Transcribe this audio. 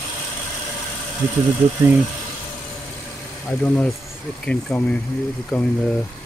Which is a good thing. I don't know if it can come in, it will come in the.